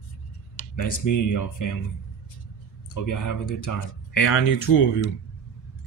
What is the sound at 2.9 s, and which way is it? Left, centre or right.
Speech, left.